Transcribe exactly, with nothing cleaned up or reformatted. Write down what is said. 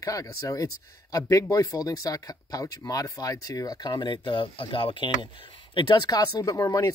Chicago. So it's a big boy folding sock pouch modified to accommodate the Agawa Canyon. It does cost a little bit more money.